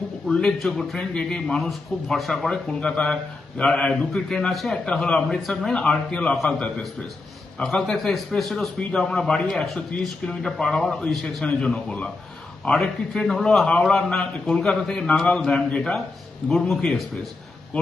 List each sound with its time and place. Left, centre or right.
0.3 s a man's voice: centre
4.9 s a man's voice: centre
13.8 s a man's voice: centre
14.2 s a man's voice: left